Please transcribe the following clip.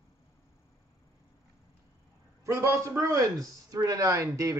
For the Boston Bruins, 399, David.